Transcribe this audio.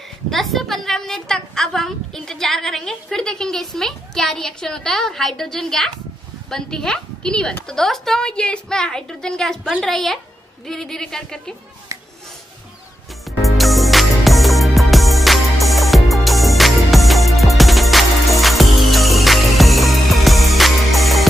10 से 15 मिनट तक अब हम इंतजार करेंगे, फिर देखेंगे इसमें क्या रिएक्शन होता है और हाइड्रोजन गैस बनती है कि नहीं बनती। तो दोस्तों ये इसमें हाइड्रोजन गैस बन रही है धीरे धीरे कर करके।